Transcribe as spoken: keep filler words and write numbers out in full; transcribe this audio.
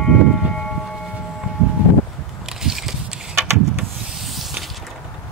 (no speech)